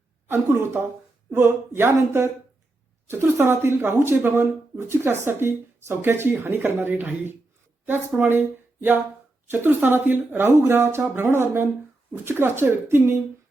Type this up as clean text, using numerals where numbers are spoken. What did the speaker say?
अनुकूल होता व यानंतर चतुर्थस्थानातील राहूचे भ्रमण वृश्चिक राशीसाठी सौख्याची हानी करणारे राहील. त्याचप्रमाणे या चतुर्थस्थानातील राहू ग्रहाच्या भ्रमणादरम्यान वृश्चिक राशीच्या व्यक्तींनी.